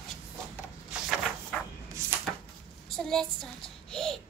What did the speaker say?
So let's start.